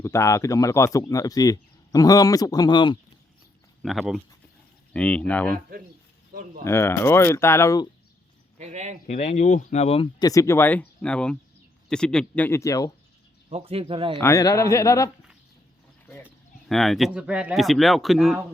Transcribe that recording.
คุณตาขึ้นเอามะละกอสุกนะ FC เฮิมๆ ไม่สุกเฮิมๆ นะครับผม นี่นะครับผม ขึ้นต้นบ่ เออ โอ้ย ตาเรา แข็งแรง แข็งแรงอยู่นะครับผม 70 จะไหวนะครับผม 70 ยังเจ๋ว 60 เท่าไหร่ เนี่ย ได้ ได้ ได้ 68 แล้ว 70 แล้วขึ้น